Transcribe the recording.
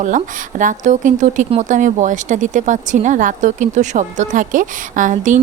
বললাম, রাতেও কিন্তু ঠিকমতো আমি ভয়েসটা দিতে পারছি না, রাতেও কিন্তু শব্দ থাকে, দিন।